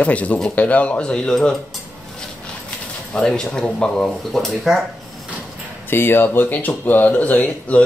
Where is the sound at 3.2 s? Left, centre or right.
Centre.